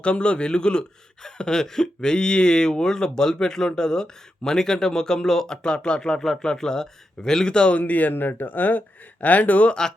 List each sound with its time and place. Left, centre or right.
0.0 s speech: left
7.8 s speech: left
8.1 s speech: left
9.6 s speech: centre